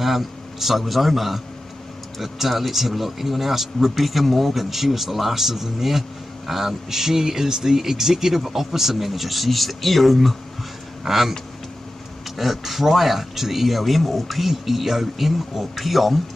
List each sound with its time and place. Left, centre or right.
0.0 s a man's voice: centre
11.1 s speech: centre
12.4 s speech: centre